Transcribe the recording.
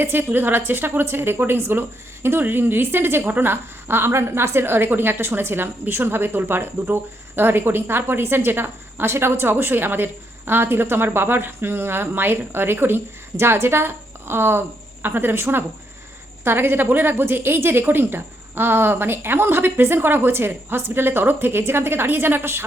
তুলে ধরার চেষ্টা করেছে রেকর্ডিংসগুলো। কিন্তু রিসেন্ট যে ঘটনা, আমরা নার্সের রেকর্ডিং একটা শুনেছিলাম, ভীষণভাবে তোলপাড় দুটো রেকর্ডিং। তারপর রিসেন্ট যেটা, সেটা হচ্ছে অবশ্যই আমাদের তিলোত্তমার বাবার মায়ের রেকর্ডিং, যেটা আপনাদের আমি শোনাবো। তার আগে যেটা বলে রাখবো যে এই যে রেকর্ডিংটা মানে এমনভাবে প্রেজেন্ট করা হয়েছে হসপিটালের তরফ থেকে, যেখান থেকে দাঁড়িয়ে যেন একটা